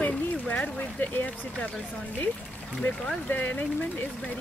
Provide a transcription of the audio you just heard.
Anywhere with the AFC Travels only, because the arrangement is very